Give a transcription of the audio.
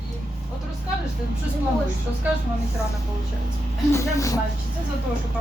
От розкажеш, ти щось плануєш, розкажеш, воно ніхера не виходить. Я не знаю, чи це за те, що там.